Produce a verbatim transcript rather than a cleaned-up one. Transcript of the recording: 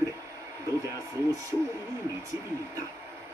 でドジャースを勝利に導いた。